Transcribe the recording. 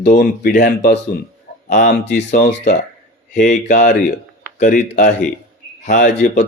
दोन पिढ्यांपासून आमची संस्था हे कार्य करीत आहे. हा जे.